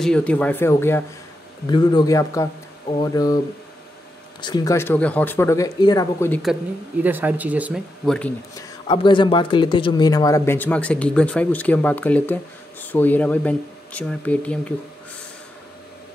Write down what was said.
चीज़ होती है, वाईफाई हो गया, ब्लूटूथ हो गया आपका, और स्क्रीन कास्ट हो गया, हॉटस्पॉट हो गया, इधर आपको कोई दिक्कत नहीं, इधर सारी चीज़ें इसमें वर्किंग है। अब गाइस हम बात कर लेते हैं जो मेन हमारा बेंचमार्क है गीकबेंच 5, उसकी हम बात कर लेते हैं। सो ये रहा भाई बेंच में पेटीएम क्यों।